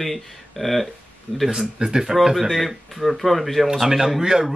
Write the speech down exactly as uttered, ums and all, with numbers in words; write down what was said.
Uh, different. It's, it's different. Probably definitely. they probably B G M I mean, I'm, we are.